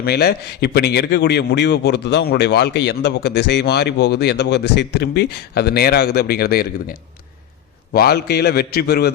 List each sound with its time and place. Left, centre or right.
0.0 s a man's voice: left
7.9 s a man's voice: left